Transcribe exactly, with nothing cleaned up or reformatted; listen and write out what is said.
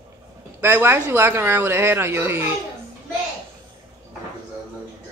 Babe, why is you walking around with a hat on your head? Because I know you.